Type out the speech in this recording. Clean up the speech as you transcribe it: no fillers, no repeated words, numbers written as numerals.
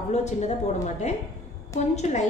அவ்வளோ சின்னதாக போட மாட்டேன், கொஞ்சம்.